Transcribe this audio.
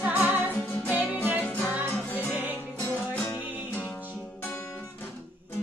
Maybe next time I'll think before I eat cheese.